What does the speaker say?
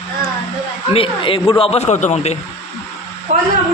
मी एक बूट वापस करतो मग ते. कोण?